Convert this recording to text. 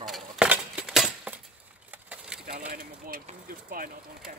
Pitää olla enemmän voimaa, just painoa tuolla.